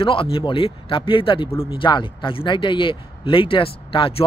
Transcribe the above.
ကျွန်တော်အမြင်ပေါ့လေ။ဒါပရိသတ်တွေဘယ်လိုမြင်ကြလဲ။ဒါ United ရဲ့ latest ဒါ